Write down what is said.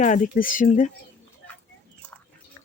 Geldik biz şimdi.